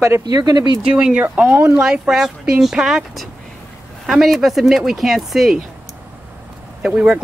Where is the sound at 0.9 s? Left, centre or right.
Right.